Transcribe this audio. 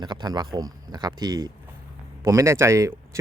นะครับธันวาคมนะครับที่ ผมไม่แน่ใจ